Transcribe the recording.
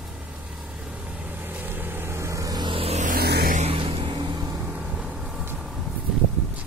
(no speech)